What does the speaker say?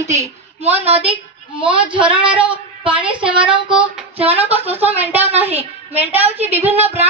ମୋ ନଦୀ, ମୋ ଝରଣାର ପାଣି ସେମାନଙ୍କ ଶୋଷ ମେଣ୍ଟାଉ ନାହିଁ, ମେଣ୍ଟାଉଛି ବିଭିନ୍ନ।